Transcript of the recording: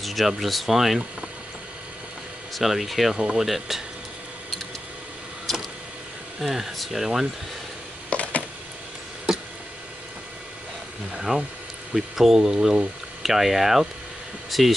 Its job just fine. Just gotta be careful with it. That's the other one. Now we pull the little guy out. See,